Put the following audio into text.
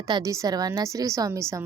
आधी सर्वांना श्री स्वामी समर्थ.